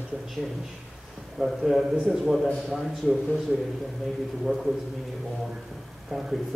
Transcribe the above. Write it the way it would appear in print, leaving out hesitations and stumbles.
Can change. But this is what I'm trying to persuade him maybe to work with me on concrete.